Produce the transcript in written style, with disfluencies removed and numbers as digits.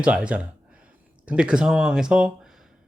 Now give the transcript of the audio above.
알잖아. 근데 그 상황에서.